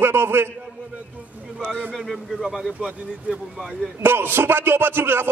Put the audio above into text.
Vrèman vre. M gen dwa renmen l, men m gen dwa pa gen opòtinite pou m marye. Bon, si w pa t gen opòtinite, sa fè.